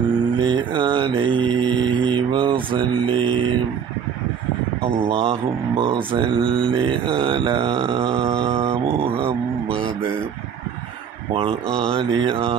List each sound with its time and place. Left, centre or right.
0.4 s mantra: centre
4.8 s mantra: right
11.3 s speech: right